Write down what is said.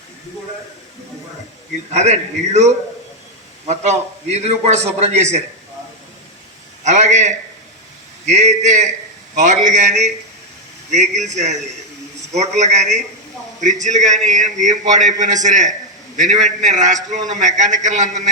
అదే ఇళ్ళు మొత్తం వీధులు కూడా శుభ్రం చేశారు. అలాగే ఏ అయితే కార్లు కానీ, వెహికల్స్, స్కూటర్లు కానీ, ఫ్రిడ్జ్లు కానీ ఏం పాడైపోయినా సరే వెను వెంటనే రాష్ట్రంలో ఉన్న మెకానికల్ అందరినీ.